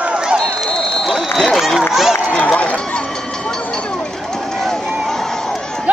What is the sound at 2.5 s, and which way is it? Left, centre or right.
Speech, left.